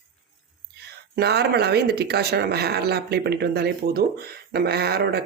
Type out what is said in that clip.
நார்மலாகவே இந்த டிகாஷன் நம்ம ஹேரில் அப்ளை பண்ணிட்டு வந்தாலே போதும், நம்ம ஹேரோட